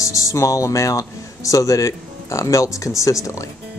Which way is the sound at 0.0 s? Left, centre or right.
Left.